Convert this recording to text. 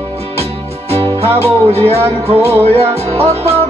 가보지 않고야.